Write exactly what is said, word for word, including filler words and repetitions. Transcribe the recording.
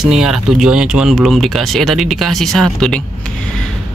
Ini arah tujuannya cuman belum dikasih. Eh tadi dikasih satu, ding.